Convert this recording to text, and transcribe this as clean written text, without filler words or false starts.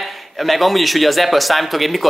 Meg amúgy is ugye az Apple számítógép mikor